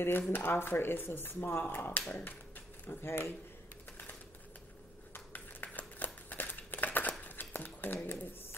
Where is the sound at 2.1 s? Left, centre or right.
Left.